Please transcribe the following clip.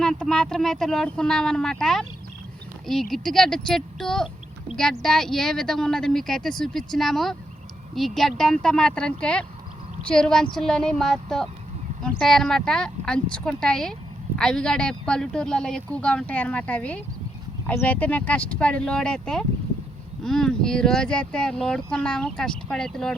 అంత మాత్రమైతే లోడుకున్నామన్నమాట. ఈ గిట్టుగడ్డ చెట్టు గడ్డ ఏ విధంగా ఉన్నది మీకైతే చూపించినాము. ఈ గడ్డ అంతా మాత్రంకే చెరువు అంచుల్లోనే మాతో ఉంటాయన్నమాట, అంచుకుంటాయి. అవి కూడా పల్లెటూర్లలో ఎక్కువగా ఉంటాయి అన్నమాట. అవి అయితే మేము కష్టపడి లోడైతే ఈ రోజైతే లోడుకున్నాము, కష్టపడి అయితే.